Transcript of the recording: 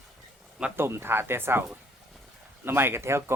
มาต้มถ่าแต่เช้า หน่อไม้ก็แถวก